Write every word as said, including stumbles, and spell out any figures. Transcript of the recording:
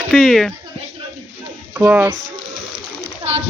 Ти. Клас.